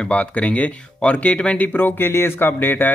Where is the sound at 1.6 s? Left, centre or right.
Left.